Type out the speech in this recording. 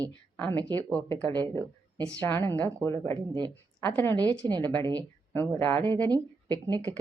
ఆమెకి ఓపిక లేదు. నిశ్రాణంగా కూలబడింది. అతను లేచి నిలబడి, నువ్వు రాలేదని పిక్నిక్.